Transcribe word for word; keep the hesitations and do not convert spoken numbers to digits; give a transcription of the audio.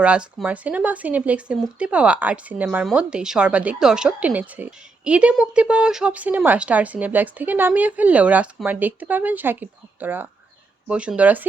রাজকুমার cinema সিনেপ্লেক্সে মুক্তি পাওয়া আট সিনেমার মধ্যে সর্বাধিক দর্শক টেনেছে। ঈদে মুক্তি পাওয়া সব cinema star cineplex থেকে নামিয়ে ফেললেও রাজকুমার দেখতে পাবেন শাকিব ভক্তরা। বসুন্ধরা।